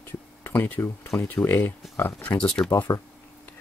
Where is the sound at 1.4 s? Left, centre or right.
Left.